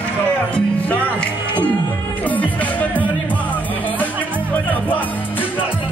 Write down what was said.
Senyummu menyapa.